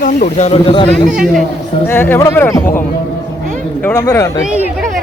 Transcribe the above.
കണ്ടു? എവിടം വരെ കണ്ടു മുഖം? എവിടം വരെ കണ്ടു? ഇവിടെ.